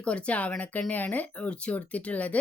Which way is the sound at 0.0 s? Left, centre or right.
Left.